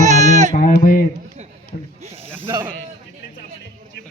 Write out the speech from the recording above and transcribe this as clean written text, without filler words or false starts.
आल्या काय माहीत.